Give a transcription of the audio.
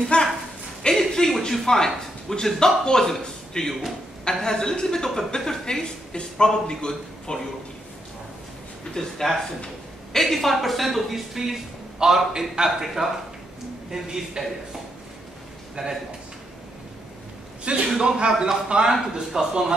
In fact, any tree which you find which is not poisonous to you and has a little bit of a bitter taste is probably good for your teeth. It is that simple. 85% of these trees are in Africa, in these areas, the red ones. Since we don't have enough time to discuss 100.